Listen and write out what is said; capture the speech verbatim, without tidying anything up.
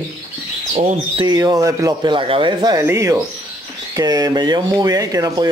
Un tío de los pies a la cabeza, el hijo, que me llevo muy bien, que no he podido.